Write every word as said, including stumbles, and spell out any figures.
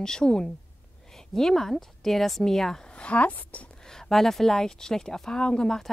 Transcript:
Schuhen. Jemand, der das Meer hasst, weil er vielleicht schlechte Erfahrungen gemacht hat,